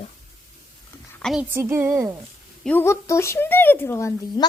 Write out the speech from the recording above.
아니, 지금 요것도 힘들게 들어갔는데.